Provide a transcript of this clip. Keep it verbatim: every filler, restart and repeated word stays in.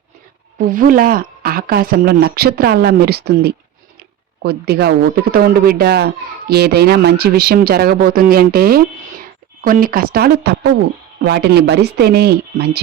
పువ్వులా ఆకాశంలో నక్షత్రాల్లా మెరుస్తుంది. కొద్దిగా ఓపికతో ఉండు బిడ్డ. ఏదైనా మంచి విషయం జరగబోతుంది అంటే కొన్ని కష్టాలు తప్పవు. వాటిని భరిస్తేనే మంచి.